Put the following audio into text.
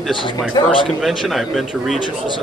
This is my first convention. I've been to regionals.